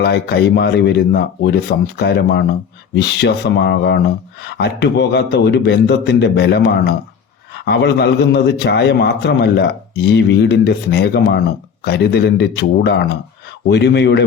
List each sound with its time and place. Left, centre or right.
0.0 s speech: left